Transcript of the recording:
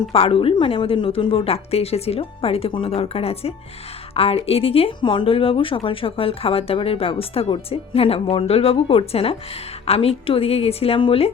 পারুল মানে আমাদের নতুন বউ ডাকতে এসেছিল, বাড়িতে কোনো দরকার আছে। আর এদিকে মণ্ডলবাবু সকাল সকাল খাবার দাবারের ব্যবস্থা করছে। না না, মণ্ডলবাবু করছে না, আমি একটু ওদিকে গেছিলাম বলে।